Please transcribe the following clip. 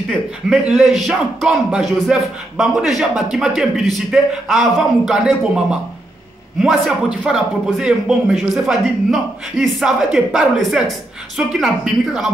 Mais les gens comme ba Joseph, bango déjà bakimaki impudicité avant mokanda ekomama. Mwasi ya Potiphar a proposé ye mbongo, mais Joseph a dit non. Il savait que par le sexe, soki nabimi kaka na.